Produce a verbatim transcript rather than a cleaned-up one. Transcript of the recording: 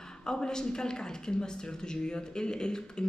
أو بلاش نكلكع الكلمة استراتيجيات. ال- ال-